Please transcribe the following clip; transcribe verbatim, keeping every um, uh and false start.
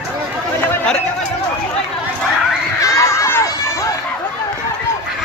अरे।